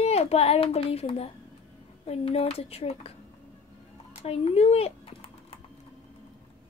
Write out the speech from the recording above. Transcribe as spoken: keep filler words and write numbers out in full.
Yeah, but I don't believe in that. I know it's a trick. I knew it.